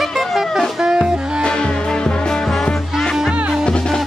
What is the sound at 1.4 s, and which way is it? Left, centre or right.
Music, left.